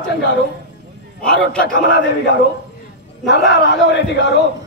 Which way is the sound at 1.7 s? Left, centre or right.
Left.